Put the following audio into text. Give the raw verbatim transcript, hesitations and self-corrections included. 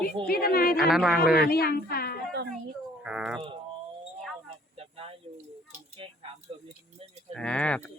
พี่ทนาย อันนั้นวางเลย หรือยังคะตรงนี้ ครับ อ่า